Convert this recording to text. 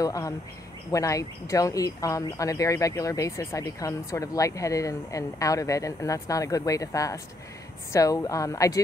When I don't eat on a very regular basis, I become sort of lightheaded and out of it, and that's not a good way to fast. So I do.